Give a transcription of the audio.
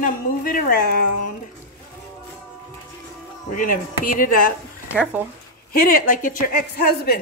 Gonna move it around. We're gonna beat it up. Careful. Hit it like it's your ex-husband.